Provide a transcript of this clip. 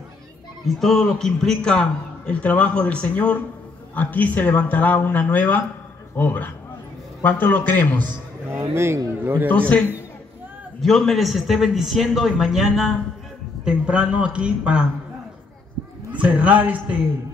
Y todo lo que implica el trabajo del Señor, aquí se levantará una nueva obra. ¿Cuánto lo creemos? Amén. Gloria a Entonces, Dios me les esté bendiciendo y mañana temprano aquí para cerrar este.